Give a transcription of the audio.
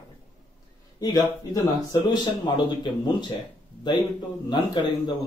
ಈಗ ಇದನ್ನ ಸೊಲ್ಯೂಷನ್ ಮಾಡೋದಕ್ಕೆ ಮುಂಚೆ ದಯವಿಟ್ಟು ನನ್ನ ಕಡೆಯಿಂದ.